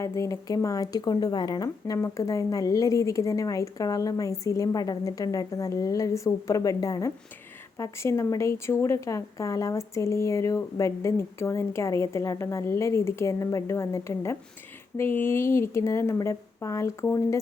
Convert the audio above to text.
അതിനൊക്കെ മാറ്റിക്കൊണ്ട് വരണം. നമുക്ക് നല്ല രീതിക്ക് തന്നെ വൈറ്റ് കളറിൽ മൈസീലിയം പടർന്നിട്ടുണ്ട് കേട്ടോ. നല്ലൊരു സൂപ്പർ ബെഡാണ്. പക്ഷേ നമ്മുടെ ഈ ചൂട് കാലാവസ്ഥയിൽ ഈ ഒരു ബെഡ് നിൽക്കുമോയെന്ന് എനിക്കറിയത്തില്ല കേട്ടോ. നല്ല രീതിക്ക് തന്നെ ബെഡ് വന്നിട്ടുണ്ട്. ഇത് ഈ ഇരിക്കുന്നത് നമ്മുടെ പാൽക്കൂണിന്റെ.